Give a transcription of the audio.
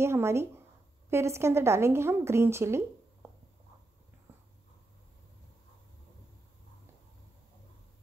हमारी। फिर इसके अंदर डालेंगे हम ग्रीन चिली।